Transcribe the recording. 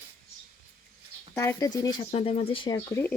তার একটা জিনিস আপনাদের মাঝে শেয়ার করি।